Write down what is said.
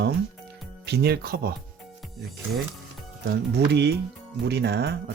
비닐 커버, 이렇게 어떤 물이나.